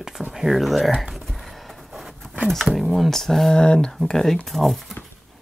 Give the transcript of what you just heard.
From here to there. Let's see, one side. Okay, I'll